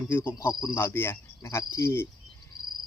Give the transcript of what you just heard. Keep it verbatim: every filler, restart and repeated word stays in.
คือผมขอบคุณบ่าวเบียร์นะครับที่